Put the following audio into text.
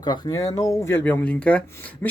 Nie? No uwielbiam linkę.